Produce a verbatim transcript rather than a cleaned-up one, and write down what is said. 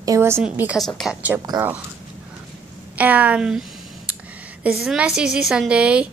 It wasn't because of Ketchup Girl. And this is my Susie Sunday.